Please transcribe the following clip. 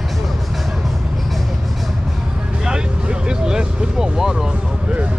It's less, it's more water on over there.